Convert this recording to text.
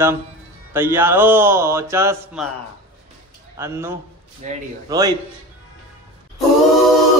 तैयार हो चश्मा। अन्नू रेडी। रोहित।